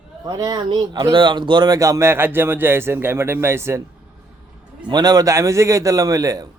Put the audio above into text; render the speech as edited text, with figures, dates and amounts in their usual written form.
পরে আমি আপনার গরমে গামে কাজ্জা মাজ্জা আইছেন, গাইমা টাইমে আইছেন, মনে করতে আমি যে গাইতাম হইলে।